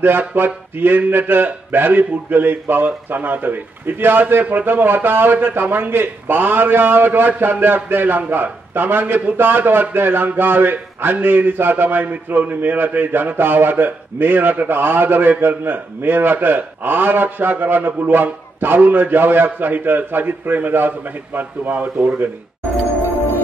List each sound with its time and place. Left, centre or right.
0.4 s a man's voice: right